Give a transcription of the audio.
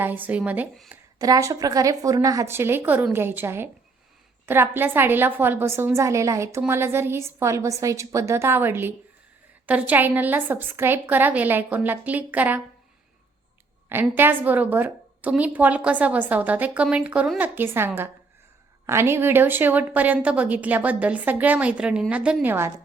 आहे सुईमध्ये. तर अशा प्रकारे पूर्ण हातशिलाई करून घ्यायची आहे. तर आपल्या साडीला फॉल बसवून झालेला आहे. तुम्हाला जर ही फॉल बसवायची पद्धत आवडली तर चॅनलला सबस्क्राईब करा, बेल आयकॉनला क्लिक करा आणि त्याचबरोबर तुम्ही फॉल कसा बसवता ते कमेंट करून नक्की सांगा. आणि व्हिडिओ शेवटपर्यंत बघितल्याबद्दल सगळ्या मैत्रिणींना धन्यवाद.